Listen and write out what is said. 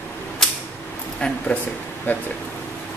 And press it. That's it.